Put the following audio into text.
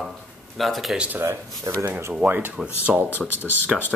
Not the case today. Everything is white with salt, so it's disgusting.